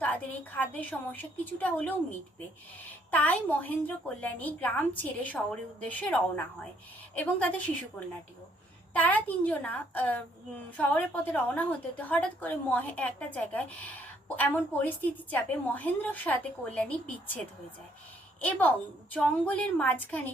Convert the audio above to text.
তাদের এই খাদ্যের সমস্যা কিছুটা হলেও মিটবে। তাই মহেন্দ্র কল্যাণী গ্রাম ছেড়ে শহরের উদ্দেশ্যে রওনা হয় এবং তাদের শিশুকন্যাটিও। তারা তিনজনা শহরের পথে রওনা হতে হতে হঠাৎ করে একটা জায়গায় এমন পরিস্থিতির চাপে মহেন্দ্রর সাথে কল্যাণী বিচ্ছেদ হয়ে যায় এবং জঙ্গলের মাঝখানে।